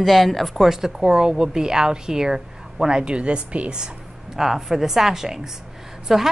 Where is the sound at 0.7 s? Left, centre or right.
Centre; by 3.8 s right.